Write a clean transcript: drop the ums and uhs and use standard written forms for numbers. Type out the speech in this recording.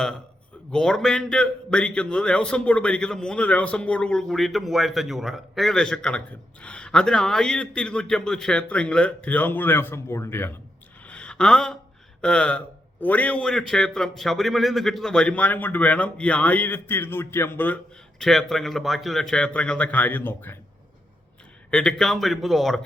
Government ഭരിക്കുന്നത്, Devaswom board ഭരിക്കുന്ന 3 ദേവസ്വം ബോർഡുകൾ കൂടിയിട്ട് 3500 ഏകദേശം കണക്ക്. അതിന് 1250 ക്ഷേത്രങ്ങൾ തിരുവിതാംകൂർ ദേവസ്വം ബോർഡിന്റെയാണ്. ആ ഒരേ ഒരു ക്ഷേത്രം ശബരിമലയിൽ നിന്ന് കിട്ടുന്ന വരുമാനം കൊണ്ട് വേണം ഈ 1250 ക്ഷേത്രങ്ങളുടെ ബാക്കിയുള്ള ക്ഷേത്രങ്ങളുടെ കാര്യം നോക്കാൻ. എടുക്കാൻ വരുമ്പോൾ.